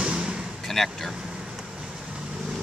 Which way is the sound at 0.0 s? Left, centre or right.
Centre.